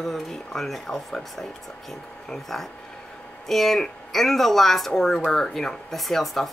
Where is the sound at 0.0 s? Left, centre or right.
Centre.